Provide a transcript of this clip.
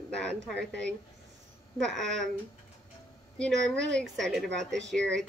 That entire thing. But, you know, I'm really excited about this year. I